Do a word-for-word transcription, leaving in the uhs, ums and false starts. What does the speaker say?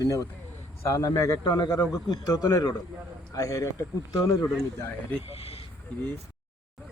সানা মেঘ একটা অনেক আর ওকে কুত্তাও তো নেই রোড। আয় হ্যাঁ, একটা কুত্তাও নেই রোডের মধ্যে। আয় হ্যাঁ রে।